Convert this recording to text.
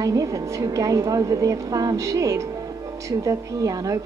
Evans, who gave over their farm shed to the piano.